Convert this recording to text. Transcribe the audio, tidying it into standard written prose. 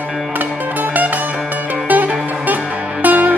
(no speech)